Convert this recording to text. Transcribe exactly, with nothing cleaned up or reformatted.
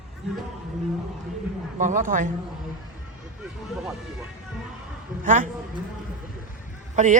บอกเราถอย ฮะ พอดี